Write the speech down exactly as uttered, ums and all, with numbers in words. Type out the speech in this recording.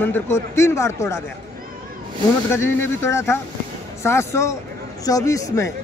मंदिर को तीन बार तोड़ा गया। मोहम्मद गजनी ने भी तोड़ा था सात सौ चौबीस में।